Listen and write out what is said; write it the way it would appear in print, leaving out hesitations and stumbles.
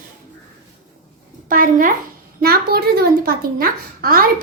பாருங்கள், நான் போடுறது வந்து பார்த்திங்கன்னா 6.